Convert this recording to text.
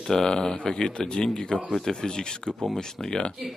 Какие-то деньги, какую-то физическую помощь, но я